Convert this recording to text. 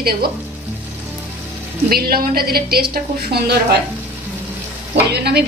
দেবো। বিট লবণটা দিলে টেস্টটা খুব সুন্দর হয়, ওই জন্য আমি।